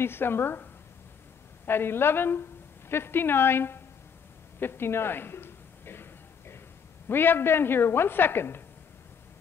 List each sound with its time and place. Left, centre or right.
0.0 s a woman's voice: left
1.7 s a woman's voice: left
4.6 s a sound: left
7.1 s a woman's voice: left